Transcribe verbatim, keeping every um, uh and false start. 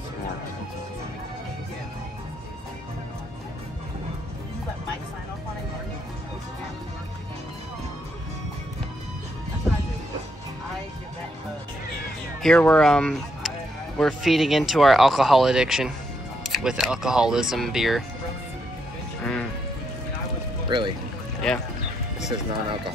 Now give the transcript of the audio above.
Smart. Let Mike sign off on it. That's what I do. I give that Here we're um we're feeding into our alcohol addiction with alcoholism beer. Mm. Really? Yeah. This says non-alcoholic.